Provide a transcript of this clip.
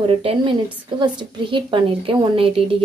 ஒரு 10 மினிட்ஸ்க்கு first preheat பண்ணியிருக்கேன் 180 டிகிரி.